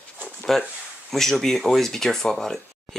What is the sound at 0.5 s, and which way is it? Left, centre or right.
Speech, centre.